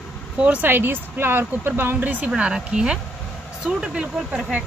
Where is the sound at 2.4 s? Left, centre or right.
Centre.